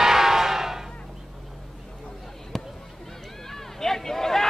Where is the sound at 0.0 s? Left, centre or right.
Centre.